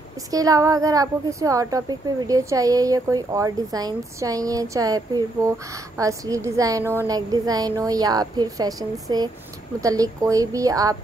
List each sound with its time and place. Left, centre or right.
0.3 s speech: centre